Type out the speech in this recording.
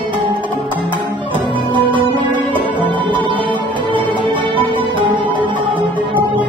(no speech)